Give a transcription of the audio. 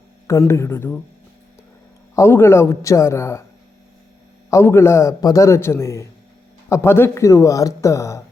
ಕಂಡುಹಿಡಿದು ಅವುಗಳ ಉಚ್ಚಾರ, ಅವುಗಳ ಪದರಚನೆ, ಆ ಪದಕ್ಕಿರುವ ಅರ್ಥ.